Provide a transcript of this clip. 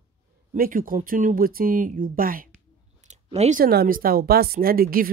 Make you continue wetin you buy. Na you say na Mr. Obasi na dey give.